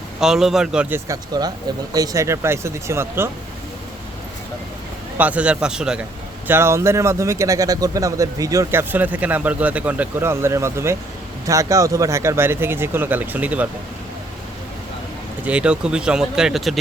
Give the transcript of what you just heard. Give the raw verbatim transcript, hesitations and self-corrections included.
All over gorgeous কাজ করা এবং এই শাড়িটার প্রাইসও দিচ্ছি মাত্র পাঁচ হাজার পাঁচশো টাকায়। যারা অনলাইনের মাধ্যমে কেনাকাটা করবেন, আমাদের ভিডিওর ক্যাপশনে থাকে নাম্বারগুলোতে কন্ট্যাক্ট করে অনলাইনের মাধ্যমে ঢাকা অথবা ঢাকার বাইরে থেকে যে কোনো কালেকশন নিতে পারবেন। এই যে এটাও খুবই চমৎকার, এটা হচ্ছে।